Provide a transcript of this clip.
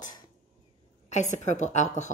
Isopropyl alcohol.